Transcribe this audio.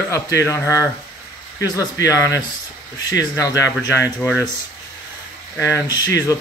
Update on her, because let's be honest, she's an Aldabra giant tortoise, and she's what